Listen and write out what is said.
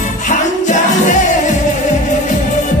한잔해.